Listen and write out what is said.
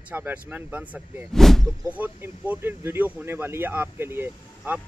अच्छा बैट्समैन बन सकते हैं। तो बहुत इंपॉर्टेंट वीडियो होने वाली है आपके लिए। आप।